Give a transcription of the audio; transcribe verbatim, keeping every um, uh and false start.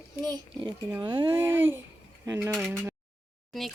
นี่ นี่เด้อพี่น้องเอ้ยอันน้อยนี่.